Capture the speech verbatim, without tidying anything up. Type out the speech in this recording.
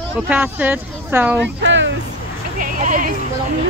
We passed it, so. Okay.